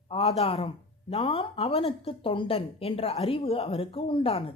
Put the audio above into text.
ஆதாரம், நாம் அவனுக்கு தொண்டன் என்ற அறிவு அவருக்கு உண்டானது.